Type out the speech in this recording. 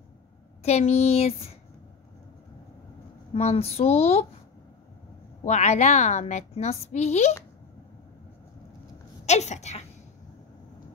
تمييز منصوب وعلامة نصبه الفتحة.